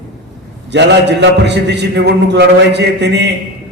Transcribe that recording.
ज्याला जिल्हा परिषदेची निवडणूक लढवायची आहे त्यांनी.